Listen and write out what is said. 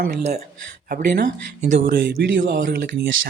இல்லை அப்படின்னா இந்த ஒரு வீடியோவை அவர்களுக்கு நீங்கள்.